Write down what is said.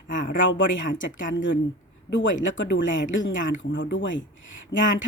เราบริหารจัดการเงินด้วยแล้วก็ดูแลเรื่องงานของเราด้วย งาน